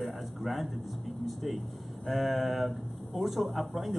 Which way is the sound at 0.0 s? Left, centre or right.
Centre.